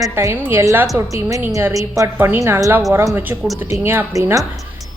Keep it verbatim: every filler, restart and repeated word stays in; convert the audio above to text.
Time எல்லா தொட்டியுமே நீங்கள் repot பண்ணி நல்லா உரம் வச்சு கொடுத்துட்டீங்க அப்படின்னா.